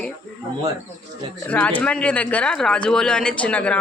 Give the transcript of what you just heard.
రాజమండ్రి దగ్గర రాజవోలు అనే చిన్న గ్రామం.